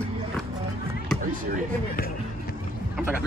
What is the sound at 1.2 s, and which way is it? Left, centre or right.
Speech, right.